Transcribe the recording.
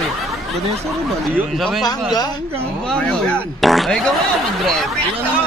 Vanessa Raval. Yun. Pampanga. Pampanga. Ay, ikaw nga mag-drive. Wala naman.